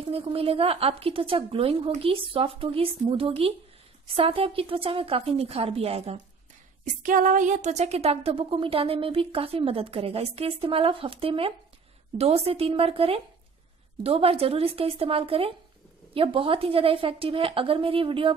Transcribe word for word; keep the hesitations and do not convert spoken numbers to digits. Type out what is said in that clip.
देखने को मिलेगा। आपकी त्वचा ग्लोइंग होगी, सॉफ्ट होगी, स्मूथ होगी, साथ ही आपकी त्वचा में काफी निखार भी आएगा। इसके अलावा यह त्वचा के दाग धब्बों को मिटाने में भी काफी मदद करेगा। इसके इस्तेमाल आप हफ्ते में दो से तीन बार करें, दो बार जरूर इसका इस्तेमाल करें। यह बहुत ही ज्यादा इफेक्टिव है। अगर मेरी वीडियो।